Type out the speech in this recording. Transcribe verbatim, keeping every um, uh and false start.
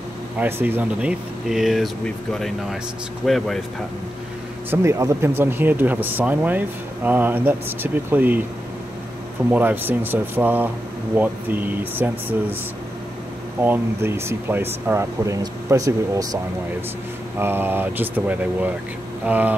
I Cs underneath is we've got a nice square wave pattern. Some of the other pins on here do have a sine wave, uh, and that's typically, from what I've seen so far, what the sensors on the SIPLACE are outputting is basically all sine waves, uh, just the way they work. Um,